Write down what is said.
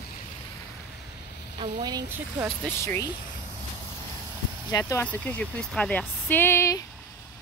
I'm waiting to cross the street. J'attends à ce que je puisse traverser.